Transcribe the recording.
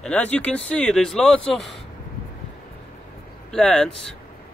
And as you can see, there's lots of plants.